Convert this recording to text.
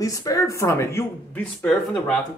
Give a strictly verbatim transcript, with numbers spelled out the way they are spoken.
spared from it. You would be spared from the wrath of